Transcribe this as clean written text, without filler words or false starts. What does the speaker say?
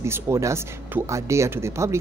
Disorders to adhere to the public.